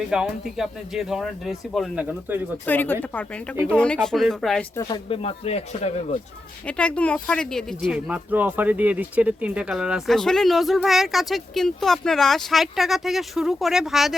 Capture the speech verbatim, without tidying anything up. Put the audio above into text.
Gown থেকে আপনি যে ধরনের ড্রেসই বলেন না কেন তৈরি করতে পারবেন। তৈরি করতে পারবেন। এটা কিন্তু অনেক এগুলোর কাপড়ের সুন্দর। প্রাইসটা থাকবে মাত্র একশো টাকা গজ। এটা একদম অফারে দিয়ে দিচ্ছেন। জি, মাত্র অফারে দিয়ে দিচ্ছে। এটা তিনটা কালার আছে। আসলে নজরুল ভাইয়ের কাছে কিন্তু আপনারা ষাট টাকা থেকে শুরু করে ভাইয়াদের।